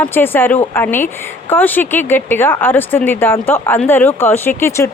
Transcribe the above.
చేశారు అని కౌశికి గట్టిగా అరుస్తుంది. దాంతో అందరూ కౌశికి చుట్టూ.